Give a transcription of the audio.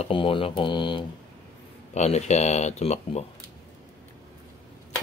Ako muna kung paano siya tumakbo.